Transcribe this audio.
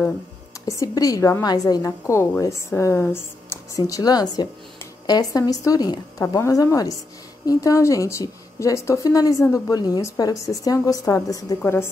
Esse brilho a mais aí na cor, essa cintilância, essa misturinha, tá bom, meus amores? Então, gente, já estou finalizando o bolinho, espero que vocês tenham gostado dessa decoração.